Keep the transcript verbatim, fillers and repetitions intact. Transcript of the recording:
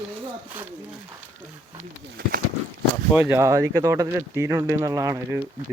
അപ്പോൾ ജാതിക്ക തോട്ടത്തിൽ എത്തിയിട്ടുണ്ട് എന്നുള്ളതാണ് ഒരു ഇത്.